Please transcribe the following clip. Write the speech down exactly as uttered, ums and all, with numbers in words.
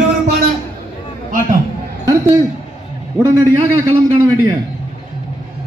விறுவிறுப்பான ஆட்டம். அடுத்து உடனடியாக களம் காண வேண்டிய.